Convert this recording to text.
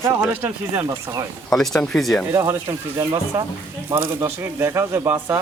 এটা Holstein Friesian বাচ্চা হয়। Holstein Friesian. এটা হলস্টাইন ফ্রিজিয়ান বাচ্চা। ভালো করে দর্শকের দেখাও যে বাচ্চা।